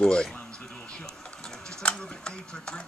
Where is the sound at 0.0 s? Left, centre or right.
Left.